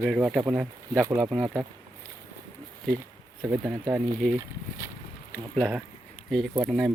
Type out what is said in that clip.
Red वाटा पण दाखवला आपण आता ते सफेद धान्याचा आणि हे आपला हा हे एक वाटाणा आहे.